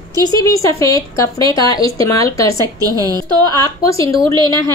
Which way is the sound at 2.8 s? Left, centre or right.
Centre.